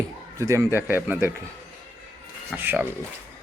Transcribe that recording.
যদি আমি দেখাই আপনাদেরকে, মাশাআল্লাহ।